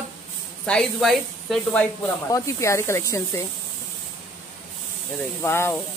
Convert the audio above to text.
Size wise, set wise पूरा माल। बहुत ही प्यारे कलेक्शन से। ये देखिए। वाओ।